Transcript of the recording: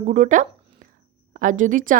গুঁড়োটা। আর যদি চান।